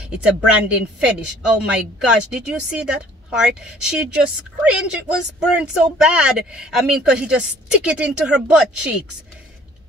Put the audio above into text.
It's a branding fetish. Oh my gosh, did you see that heart? She just cringed. It was burned so bad. I mean, because he just stick it into her butt cheeks.